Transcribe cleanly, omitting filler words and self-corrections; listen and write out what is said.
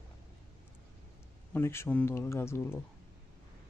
অনেক সুন্দর গাছগুলো।